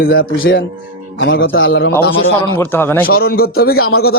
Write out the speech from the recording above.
যা পুষেন। আমার কথা আল্লাহর রহমতে অবশ্যই স্মরণ করতে হবে নাকি? স্মরণ করতে হবে কি আমার কথা।